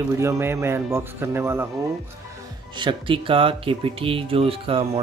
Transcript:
Video में मैं unbox करने वाला हूँ शक्ति का KPT, जो इसका।